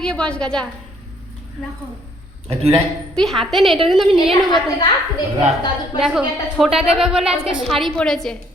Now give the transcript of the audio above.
গিয়ে বস গা, যা। তুই রাখ। তুই হাতে নে, এটা কিন্তু আমি নিয়ে নেবো তো। রাখ। দেখো ফোঁটা দেবে বলে আজকে শাড়ি পরেছে।